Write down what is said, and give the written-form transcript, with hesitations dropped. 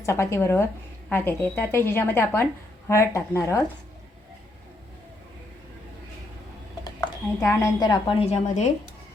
चपातीबरोबर खाता येते. तर आता ह्याच्यामध्ये आपण हळद टाकणार आहोत आणि त्यानंतर आपण ह्याच्यामध्ये